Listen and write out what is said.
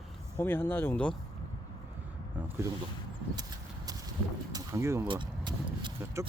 호미 하나 정도? 그 정도. 간격은 뭐 쭉.